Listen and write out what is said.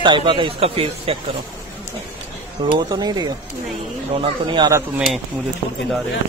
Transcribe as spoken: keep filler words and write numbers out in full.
साहिबा का इसका फेस चेक करो, रो तो नहीं रही हो? नहीं। रोना तो नहीं आ रहा तुम्हें, मुझे छोड़ के जा रहे हो?